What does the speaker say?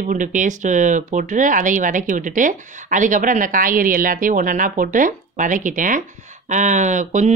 பூண்டு பேஸ்ட்டு போட்டு அதை வதக்கி விட்டுட்டு அதுக்கப்புறம் அந்த காய்கறி எல்லாத்தையும் ஒன்று ஒன்றா போட்டு வதக்கிட்டேன்.